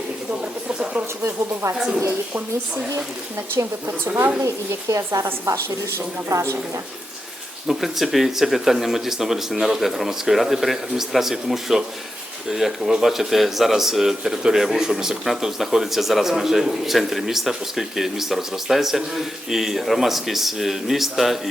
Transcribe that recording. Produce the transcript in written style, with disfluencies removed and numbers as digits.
Добре, Петро Петрович, ви голова цієї комісії. Над чим ви працювали і яке зараз ваше рішення, враження? Ну, в принципі, це питання ми дійсно винесли на розгляд громадської ради при адміністрації, тому що, як ви бачите, зараз територія бувшого м'ясокомбінату знаходиться зараз майже у центрі міста, оскільки місто розростається, і громадськість міста, і